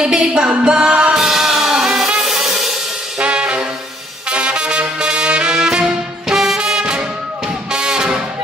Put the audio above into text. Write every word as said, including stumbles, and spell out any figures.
Big bam bam.